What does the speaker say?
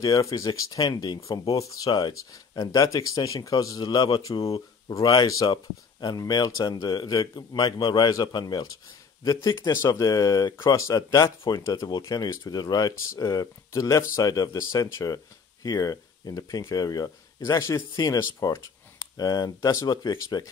The earth is extending from both sides, and that extension causes the lava to rise up and melt, and the magma rise up and melt. The thickness of the crust at that point that the volcano is to the right, the left side of the center here in the pink area, is actually the thinnest part, and that's what we expect.